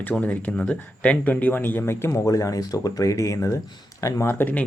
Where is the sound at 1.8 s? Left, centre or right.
Left.